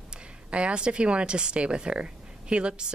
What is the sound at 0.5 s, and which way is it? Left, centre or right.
Speech, right.